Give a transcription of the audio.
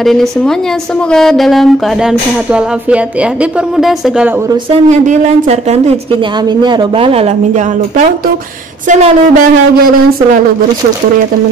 Hari ini semuanya semoga dalam keadaan sehat walafiat ya, dipermudah segala urusannya, dilancarkan rezekinya, amin ya robbal alamin. Jangan lupa untuk selalu bahagia dan selalu bersyukur ya.